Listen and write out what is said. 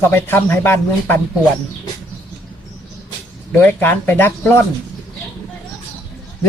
ก็ไปทำให้บ้านเมืองปั่นป่วน โดยการไปดักปล้น